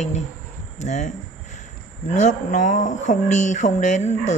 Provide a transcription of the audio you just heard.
Đi. Đấy. Nước nó không đi không đến từ.